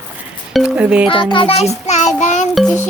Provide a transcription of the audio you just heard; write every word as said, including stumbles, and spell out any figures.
Evet anneciğim. Arkadaşlar ben.